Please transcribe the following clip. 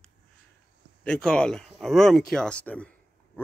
They call a worm cast them.